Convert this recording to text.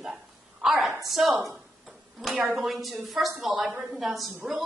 That. All right, so we are going to, first of all, I've written down some rules.